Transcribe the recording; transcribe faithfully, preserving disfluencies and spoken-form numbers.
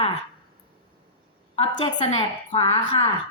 Object Snap ขวาค่ะ